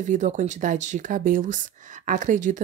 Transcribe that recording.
Devido à quantidade de cabelos, acredita.